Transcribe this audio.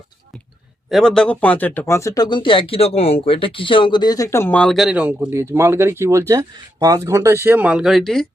এবার দেখো পাঁচেরটা কিন্তু একই রকম অঙ্ক। এটা কিসের অঙ্ক দিয়েছে? একটা মালগাড়ির অঙ্ক দিয়েছে। মালগাড়ি কি বলছে? 5 ঘন্টায় সে মালগাড়িটি